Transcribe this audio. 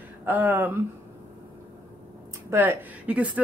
But you can still